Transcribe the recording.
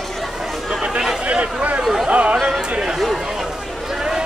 Lo que ten aquí en el suelo. Ah, ahora non tirei.